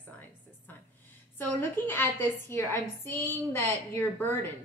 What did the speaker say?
Signs this time. So looking at this here, I'm seeing that you're burdened.